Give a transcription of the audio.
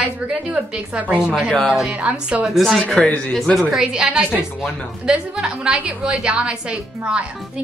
Guys, we're going to do a big celebration. Oh my God. We hit a million. I'm so excited. This is crazy. This is crazy. And I just This is Just think 1 mil. when I get really down, I say, Mariah, think